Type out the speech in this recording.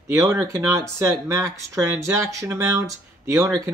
The owner cannot set max transaction amounts. The owner cannot